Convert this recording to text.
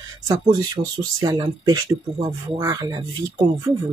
Sa position sociale l'empêche de pouvoir voir la vie comme vous voulez.